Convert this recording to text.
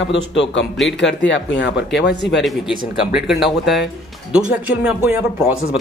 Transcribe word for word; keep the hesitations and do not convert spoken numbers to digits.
पर दोस्तों कंप्लीट करते हैं। आपको यहाँ पर के Y C verification complete करना होता है। दोस्तों एक्चुअल में आपको यहाँ पर प्रोसेस।